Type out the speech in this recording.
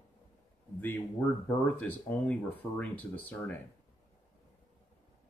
The word birth is only referring to the surname.